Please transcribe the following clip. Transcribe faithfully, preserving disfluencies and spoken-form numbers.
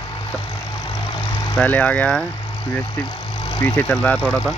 पहले आ गया है, V S T पीछे चल रहा है थोड़ा सा।